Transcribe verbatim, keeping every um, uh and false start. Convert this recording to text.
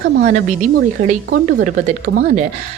விதிமுறைகளை கொண்டு வருவதற்குமான.